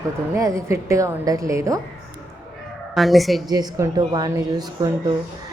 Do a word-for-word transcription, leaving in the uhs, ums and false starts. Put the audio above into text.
పోతుంది, అది ఫిట్గా ఉండట్లేదు. వాడిని సెట్ చేసుకుంటూ, వాడిని చూసుకుంటూ.